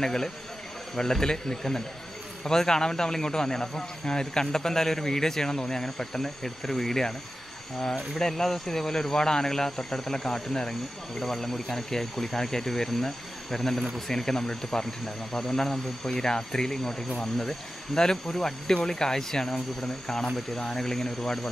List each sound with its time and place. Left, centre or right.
0.0 s a man's voice: centre
8.2 s a man's voice: centre
10.7 s a man's voice: centre